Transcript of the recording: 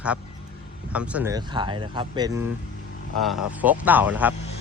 ครับ ทำเสนอขายนะครับเป็น โฟกเต่านะครับ